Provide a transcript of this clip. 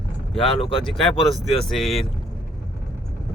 या लोकांची काय परिस्थिती असेल?